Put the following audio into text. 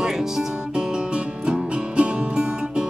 Rest.